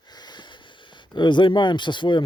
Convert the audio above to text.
Займаємося своїм.